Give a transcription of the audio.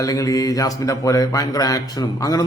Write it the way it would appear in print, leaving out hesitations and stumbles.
അല്ലെങ്കിൽ ഈ ജാസ്മിനെ പോലെ ഭയങ്കര ആക്ഷനും അങ്ങനെ.